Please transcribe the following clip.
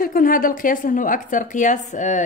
لكم هذا القياس لأنه أكثر قياس.